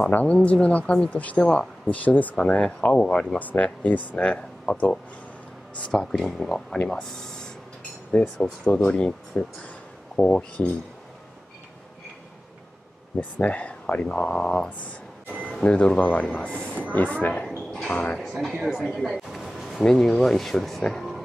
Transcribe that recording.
ラウンジの中身としては一緒ですかね。青がありますね。いいですね。あと、スパークリングもあります。で、ソフトドリンク、コーヒーですね。あります。ヌードルバーがあります。いいですね。はい。メニューは一緒ですね。